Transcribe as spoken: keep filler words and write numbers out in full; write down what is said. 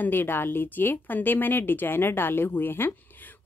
फंदे डाल लीजिए। फंदे मैंने डिजाइनर डाले हुए हैं।